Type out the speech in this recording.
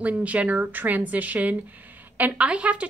Jenner transition. And I have to